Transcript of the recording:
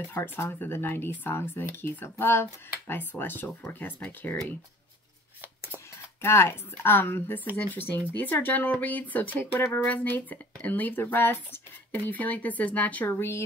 Heart Songs of the 90s, Songs in the Keys of Love by Celestial Forecast by Carrie. Guys, this is interesting. These are general reads, so take whatever resonates and leave the rest. If you feel like this is not your read,